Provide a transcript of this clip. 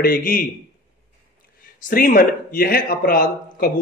पड़ेगी। श्रीमन, यह अपराध कबूल।